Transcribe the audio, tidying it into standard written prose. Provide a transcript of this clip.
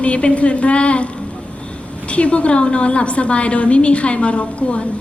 นี้เป็นคืนแรก ที่พวกเรานอนหลับสบายโดยไม่มีใครมารบกวน